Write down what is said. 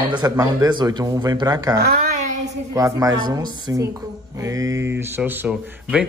1, 17 mais 1, 18. 1 vem pra cá. Ah, é, esqueci. 4 mais 1, 5. Ih, show, show. Vem.